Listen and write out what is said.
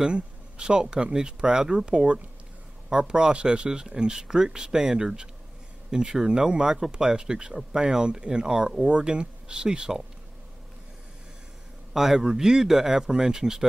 Salt Company is proud to report our processes and strict standards ensure no microplastics are found in our Oregon sea salt. I have reviewed the aforementioned study.